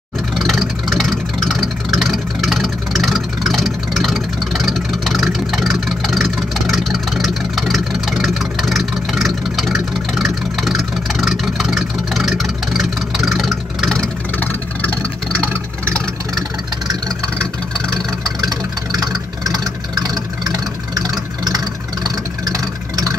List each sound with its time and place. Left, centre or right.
0.4 s vehicle: centre
19.6 s vehicle: right